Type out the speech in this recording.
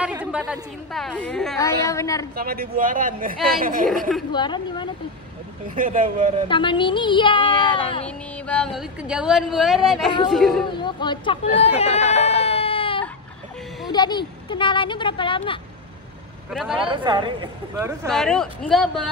Di Jembatan Cinta. Oh iya benar. Sama di Buaran. Anjir. Buaran di mana tuh? Ada Buaran. Taman Mini iya. Iya, Taman Mini, Bang. Lu kejauhan Buaran anjir. Oh, kocak lu ya. Udah nih, kenalannya berapa lama? Berapa lama? Sehari. Baru sehari. Baru enggak, Bang.